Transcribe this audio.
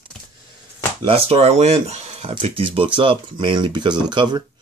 Last store I went, I picked these books up mainly because of the cover.